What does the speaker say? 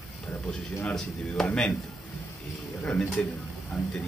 Para posicionarse individualmente. Y realmente han tenido.